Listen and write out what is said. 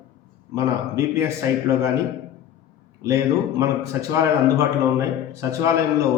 మన బీపీఎస్ సైట్లో కానీ, లేదు మనకు సచివాలయాలు అందుబాటులో ఉన్నాయి. సచివాలయంలో.